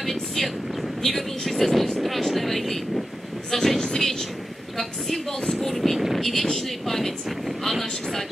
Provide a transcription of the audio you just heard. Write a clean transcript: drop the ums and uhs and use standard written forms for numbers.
Память всех, не вернувшихся с той страшной войны, зажечь свечи, как символ скорби и вечной памяти о наших.